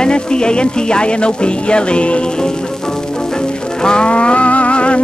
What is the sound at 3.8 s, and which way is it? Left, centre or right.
Music, left.